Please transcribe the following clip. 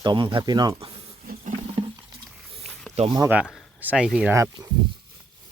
ตมครับพี่น้อง ตมเขากะใส่พี่แล้วครับ